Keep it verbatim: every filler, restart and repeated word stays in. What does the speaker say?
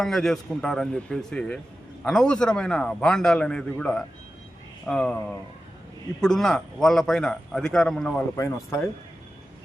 చేసుకుంటారని చెప్పేసి అనవసరమైన భాండాలు అనేది కూడా ఆ, ఇప్పుడున్న వాళ్ళపైన, అధికారం ఉన్న వాళ్ళపైన వస్తాయి.